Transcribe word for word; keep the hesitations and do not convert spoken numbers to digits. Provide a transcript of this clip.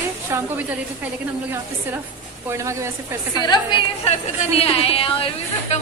शाम को भी जलेबी खाई, लेकिन हम लोग यहाँ पे सिर्फ पूर्णिमा की वजह से फिर से सिर्फ मेरे हिसाब से तो नहीं आए हैं और भी सबका।